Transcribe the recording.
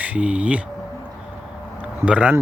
Фії.